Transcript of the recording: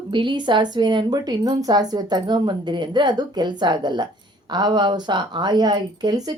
ಬಿಳಿ ಸಾಸಿವೆ ಅಂದ್ಬಿಟ್ಟು ಇನ್ನೊಂದು ಸಾಸಿವೆ ತಗೊಂಬಂದ್ರಿ ಅಂದರೆ ಅದು ಕೆಲಸ ಆಗಲ್ಲ. ಆಯಾ ಕೆಲಸಕ್ಕೆ.